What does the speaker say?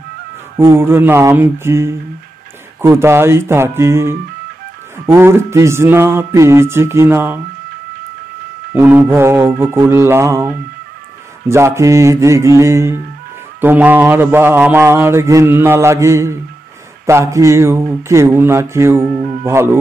ওর নাম কি, কোথায় থাকে, ওর তৃষ্ণা পেয়েছে কিনা। অনুভব করলাম যাকে দেখলে তোমার বা আমার ঘেন্না লাগে, তাকেও কেউ না কেউ ভালো।